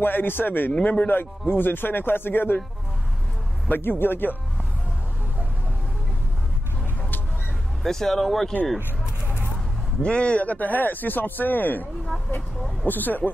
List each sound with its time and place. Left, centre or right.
0.0 s speech: left
3.8 s speech: left
7.8 s speech: centre
10.0 s speech: left